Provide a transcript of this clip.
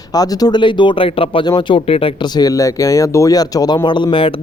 اج تہاڈے لئی دو ٹریکٹر آپاں جماں جھوٹے ٹریکٹر سیل لے کے آئے آ۔ 2014 ماڈل میٹ۔